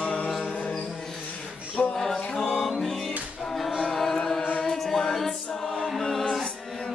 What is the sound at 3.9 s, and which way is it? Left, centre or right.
Chant, centre.